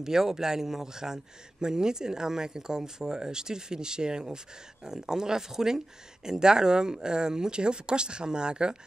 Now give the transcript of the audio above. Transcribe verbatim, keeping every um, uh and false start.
B O-opleiding mogen gaan, maar niet in aanmerking komen voor uh, studiefinanciering of een andere vergoeding. En daardoor uh, moet je heel veel kosten gaan maken.